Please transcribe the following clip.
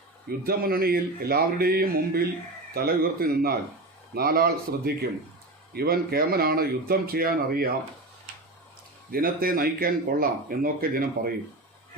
യുദ്ധമുന്നണിയിൽ എല്ലാവരുടെയും മുമ്പിൽ തല ഉയർത്തി നിന്നാൽ നാലാൾ ശ്രദ്ധിക്കും. ഇവൻ കേമനാണ്, യുദ്ധം ചെയ്യാൻ അറിയാം, ജനത്തെ നയിക്കാൻ കൊള്ളാം എന്നൊക്കെ ജനം പറയും.